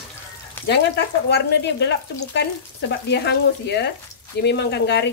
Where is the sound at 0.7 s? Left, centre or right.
Left.